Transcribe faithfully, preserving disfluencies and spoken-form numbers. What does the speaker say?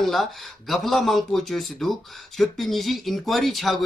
ला गफला मांगपो चोसी दुक स्योतपी निजी इंक्वायरी छागो।